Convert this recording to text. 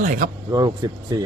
ไหร่ครับ 164